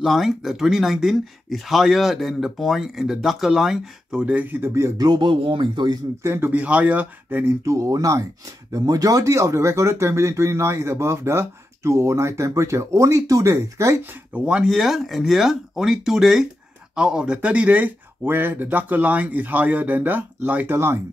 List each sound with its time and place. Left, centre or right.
0.0 s speech: centre; by 4.6 s right
4.7 s speech: right
6.2 s speech: right
6.5 s speech: right
7.6 s speech: right
14.3 s speech: centre
14.7 s speech: centre; by 20.7 s right
20.7 s speech: right